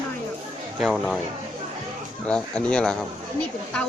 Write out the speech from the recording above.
แก้วน้อย และอันนี้อะไรครับ นี่เป๋นเตา